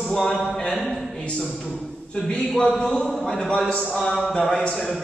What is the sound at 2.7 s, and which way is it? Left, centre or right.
Speech, centre.